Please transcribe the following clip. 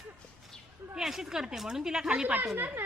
ती अशीच करते म्हणून तिला खाली पाठवलं.